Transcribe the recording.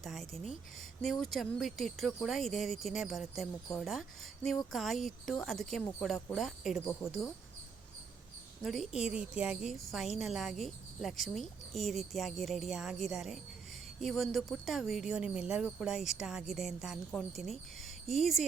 ಇದ್ದೀನಿ. ನೀವು ಚಂಬಿಟ್ಟಿಟ್ಟರೂ ಕೂಡ ಇದೇ ರೀತಿಯೇ ಬರುತ್ತೆ ಮುಖೋಡ. ನೀವು ಕಾಯಿ ಇಟ್ಟು ಅದಕ್ಕೆ ಮುಖೋಡ ಕೂಡ ಇಡಬಹುದು. ನೋಡಿ, ಈ ರೀತಿಯಾಗಿ ಫೈನಲ್ ಆಗಿ ಲಕ್ಷ್ಮಿ ಈ ರೀತಿಯಾಗಿ ರೆಡಿ ಆಗಿದ್ದಾರೆ. ಈ ಒಂದು ಪುಟ್ಟ ವಿಡಿಯೋ ನಿಮ್ಮೆಲ್ಲರಿಗೂ ಕೂಡ ಇಷ್ಟ ಆಗಿದೆ ಅಂತ ಅಂದ್ಕೊಳ್ತೀನಿ. ಈಸಿ.